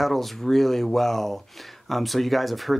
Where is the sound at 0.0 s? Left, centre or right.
Centre.